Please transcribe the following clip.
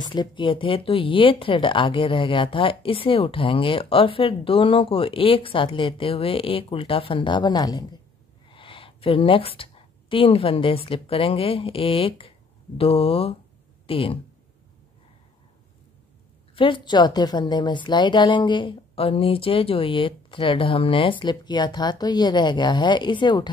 Slip किए थे तो ये थ्रेड आगे रह गया था, इसे उठाएंगे और फिर दोनों को एक साथ लेते हुए एक उल्टा फंदा बना लेंगे। फिर नेक्स्ट 3 फंदे स्लिप करेंगे, 1 2 3। फिर चौथे फंदे में सिलाई डालेंगे और नीचे जो ये थ्रेड हमने स्लिप किया था तो ये रह गया है, इसे उठा।